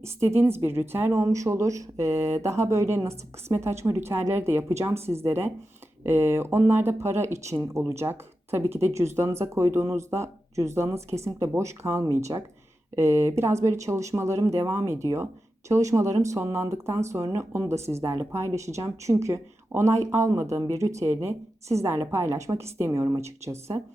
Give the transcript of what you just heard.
İstediğiniz bir ritüel olmuş olur. Daha böyle nasip kısmet açma ritüelleri de yapacağım sizlere. Onlar da para için olacak. Tabii ki de cüzdanınıza koyduğunuzda cüzdanınız kesinlikle boş kalmayacak. Biraz böyle çalışmalarım devam ediyor. Çalışmalarım sonlandıktan sonra onu da sizlerle paylaşacağım. Çünkü onay almadığım bir ritüeli sizlerle paylaşmak istemiyorum açıkçası.